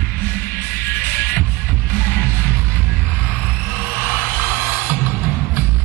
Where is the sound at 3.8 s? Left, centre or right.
Right.